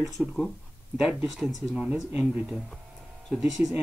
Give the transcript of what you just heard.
Should go, that distance is known as N return. So this is.